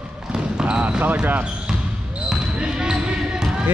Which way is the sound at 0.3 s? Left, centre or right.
Centre.